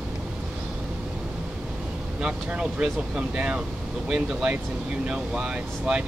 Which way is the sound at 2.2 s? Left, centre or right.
Centre.